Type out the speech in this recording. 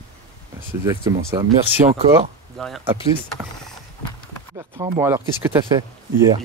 C'est exactement ça. Merci encore. De rien. À plus. Bertrand, bon alors qu'est-ce que tu as fait hier?